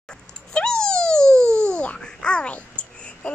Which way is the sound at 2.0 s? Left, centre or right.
Centre.